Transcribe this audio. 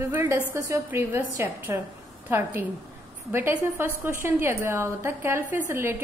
We will discuss your previous chapter 13. बेटा इसमें first question दिया गया होता है, calf is related.